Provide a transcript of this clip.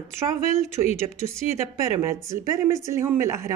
Travel to Egypt to see the pyramids. ال pyramids اللي هم الأهرامات.